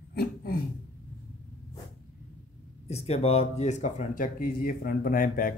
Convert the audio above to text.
इसके बाद ये इसका फ्रंट चेक कीजिए, फ्रंट बनाएं, बैक।